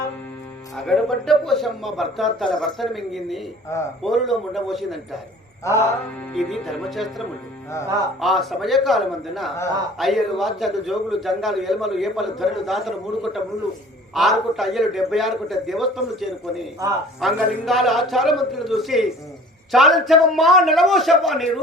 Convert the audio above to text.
అగడబడ్డ పోషమ్మ భర్త తన భర్తను మింగింది, పోరులో ముండబోసిందంటారు. ఇది ధర్మశాస్త్రములు. ఆ సమయకాలమందున అయ్యలు, వాద్యాలు, జోగులు, జంగాలు, ఎల్మలు, ఏపలు, ధరలు, దాతలు, 3 కొట్ట ముళ్ళు, 6 కొట్ట అయ్యలు, 76 కొట్ట దేవస్థములు చేరుకొని అంగలింగాలు ఆచార మంత్రులు చూసి చాలించవమ్మా నలవోషవ్వ నీ.